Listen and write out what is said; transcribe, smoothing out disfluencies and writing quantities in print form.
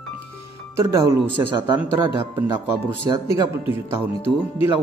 Terdahulu, siasatan terhadap pendakwa berusia 37 tahun itu dilakukan.